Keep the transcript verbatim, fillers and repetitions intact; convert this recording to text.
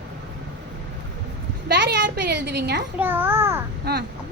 வேற யார் பேர் எழுதுவீங்க? ஆ.